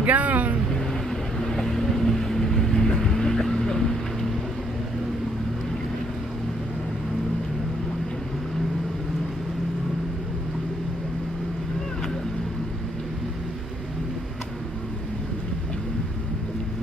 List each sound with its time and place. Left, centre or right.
0.0 s vehicle: right
1.4 s vehicle: centre